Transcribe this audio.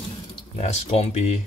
That's gonna be.